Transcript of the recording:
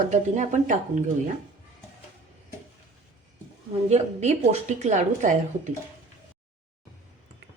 पद्धतीने आपण टाकून घेऊया, म्हणजे अगदी पौष्टिक लाडू तयार होतील.